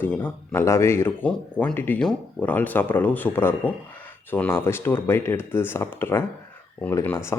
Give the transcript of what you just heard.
பார்த்தீங்கன்னா நல்லாவே இருக்கும். குவான்டிட்டியும் ஒரு ஆள் சாப்பிட்ற அளவு சூப்பராக இருக்கும். ஸோ நான் ஃபஸ்ட்டு ஒரு பைட் எடுத்து சாப்பிட்றேன். உங்களுக்கு நான்.